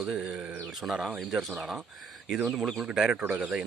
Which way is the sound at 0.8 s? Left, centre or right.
Centre.